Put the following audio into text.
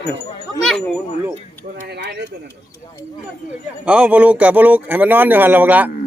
เอาบ่ลุกกะบ่ลุก ให้มันนอนอยู่หั่นละบักละ